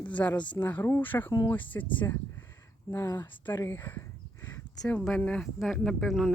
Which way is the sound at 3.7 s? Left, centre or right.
Left.